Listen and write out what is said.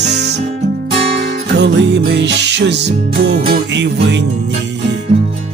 Коли ми щось Богу і винні.